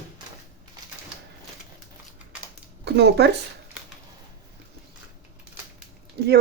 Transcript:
Кноперс. Є.